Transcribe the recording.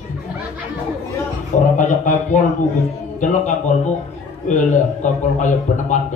Orang kayak kepolmu, delok kepolmu. Wela, kepol kayak beneman.